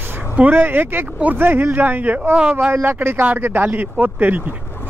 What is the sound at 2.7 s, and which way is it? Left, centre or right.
Speech, right.